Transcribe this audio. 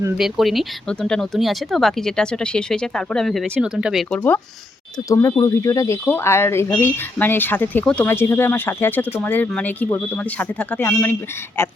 বের করিনি, নতুনটা নতুনই আছে। তো বাকি যেটা আছে ওটা শেষ হয়ে যায়, তারপরে আমি ভেবেছি নতুনটা বের করব। তো তোমরা পুরো ভিডিওটা দেখো আর এভাবেই মানে সাথে থেকো। তোমরা যেভাবে আমার সাথে আছো, তো তোমাদের মানে কি বলবো, তোমাদের সাথে থাকাতে আমি মানে এত।